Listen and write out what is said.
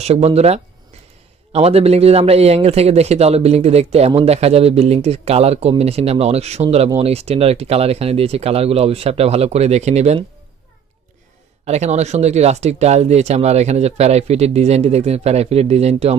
দর্শক বন্ধুরা, আমাদের বিল্ডিংটি যদি আমরা এই অ্যাঙ্গেল থেকে দেখি তাহলে বিল্ডিংটি দেখতে এমন দেখা যাবে। বিল্ডিংটির কালার কম্বিনেশনটা আমরা অনেক সুন্দর এবং অনেক স্ট্যান্ডার্ড একটি কালার এখানে দিয়েছি। কালারগুলো অবশ্যই আপনারা ভালো করে দেখে নেবেন। আর এখানে অনেক সুন্দর একটি রাস্টিক টাইল দিয়েছি আমরা। আর এখানে যে প্যারাফিটের ডিজাইনটি দেখতেন, প্যারাফিটের ডিজাইনটিও।